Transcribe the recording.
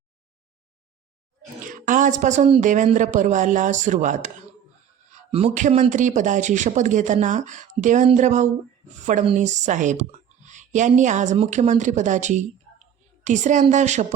आजपासून देवेंद्र पर्वाला सुरुवात. मुख्यमंत्री पदाची शपथ घेताना देवेंद्रभाऊ फडणवीस साहेब यांनी आज मुख्यमंत्रीपदाची तिसऱ्यांदा शपथ.